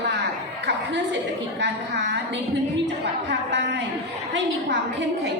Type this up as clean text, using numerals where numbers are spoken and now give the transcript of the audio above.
ลาดขับเคลื่อนเศรษฐกิจการค้าในพื้นที่จังหวัดภาคใต้ ให้มีความเข้มแข็ง